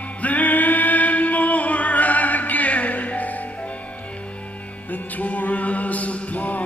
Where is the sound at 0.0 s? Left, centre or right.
Left.